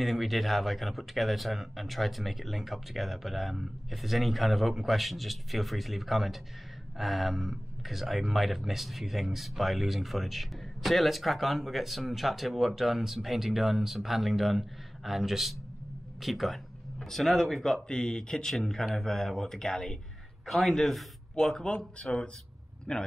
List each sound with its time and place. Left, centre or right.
0.0 s speech: centre
17.8 s speech: centre